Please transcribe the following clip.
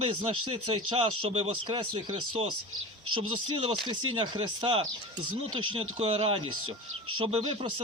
Ми знайшли цей час, щоб воскреслий Христос, щоб зустріли Воскресіння Христа з внутрішньою такою радістю, щоб випросили.